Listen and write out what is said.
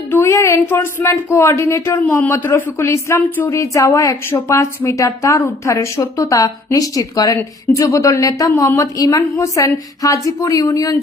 2 এর enforcement coordinator Mohammad Rafiqul Islam চুরি যাওয়া 105 মিটার তার উদ্ধারের সত্যতা নিশ্চিত করেন। যুবদল নেতা মোহাম্মদ ইমান হোসেন হাজীপুর ইউনিয়ন।